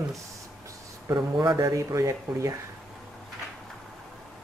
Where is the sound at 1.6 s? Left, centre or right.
Right.